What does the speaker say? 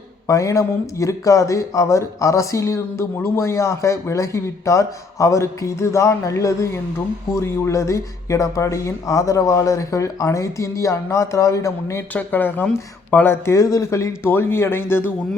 பயணமும் இருக்காது. அவர் அரசியலிலிருந்து முழுமையாக விலகிவிட்டார். அவருக்கு இதுதான் நல்லது என்றும் கூறியுள்ளது. எடப்பாடியின் ஆதரவாளர்கள். அனைத்திந்திய அண்ணா திராவிட முன்னேற்றக் கழகம் பல தேர்தல்களில் தோல்வியடைந்தது உண்மை.